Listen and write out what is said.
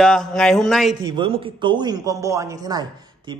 Ngày hôm nay thì với một cái cấu hình combo như thế này thì.